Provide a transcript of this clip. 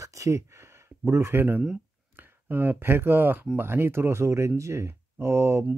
특히 물회는 배가 많이 들어서 그런지.